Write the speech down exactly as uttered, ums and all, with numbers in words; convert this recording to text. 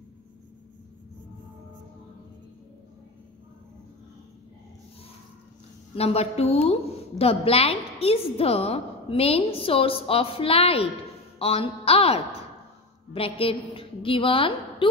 Number two, the blank is the main source of light on earth. Bracket given.